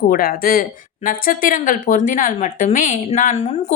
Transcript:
கூடாது. நட்சத்திரங்கள் பொருந்தினால் மட்டுமே நான் முன்.